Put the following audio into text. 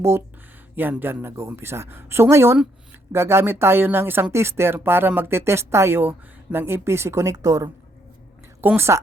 Boot. Yan, dyan nag-uumpisa. So ngayon, gagamit tayo ng isang tester para magte-test tayo ng APC connector kung sa